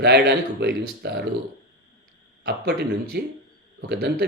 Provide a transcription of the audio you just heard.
రాయడానికి ఉపయోగిస్తారు. అప్పటి నుంచి ఒక దంత.